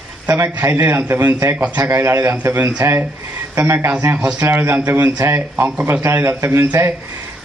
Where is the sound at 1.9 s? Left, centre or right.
Right.